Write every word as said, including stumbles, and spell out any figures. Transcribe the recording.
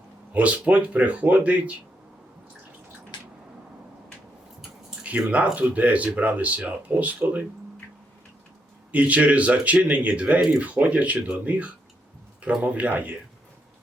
Господь приходить в кімнату, де зібралися апостоли, і через зачинені двері, входячи до них, промовляє.